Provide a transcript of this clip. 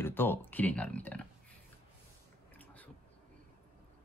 ると綺麗になるみたいな。そう。